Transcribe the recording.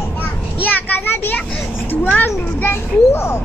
Ya, karena dia stronger than cool.